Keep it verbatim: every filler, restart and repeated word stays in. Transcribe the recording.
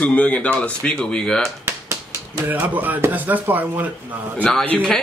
Two million dollar speaker we got. Yeah, I, I, that's that's probably one. Of, nah, nah, you can't.